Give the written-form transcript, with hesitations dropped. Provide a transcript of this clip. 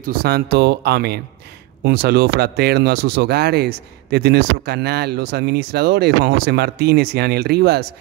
Santo. Amén. Un saludo fraterno a sus hogares desde nuestro canal, los administradores Juan José Martínez y Daniel Rivas.